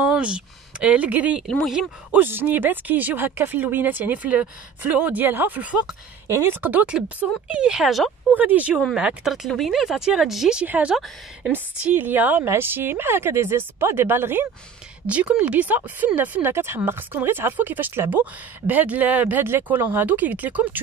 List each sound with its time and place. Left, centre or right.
0.0 s speech: centre
6.2 s speech: right
6.6 s speech: right
8.3 s speech: right
9.2 s speech: centre
10.6 s speech: right
11.5 s speech: right
15.0 s speech: right
18.2 s speech: right
19.4 s speech: right